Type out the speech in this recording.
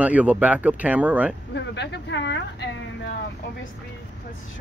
You have a backup camera, right? We have a backup camera, and obviously, let's show.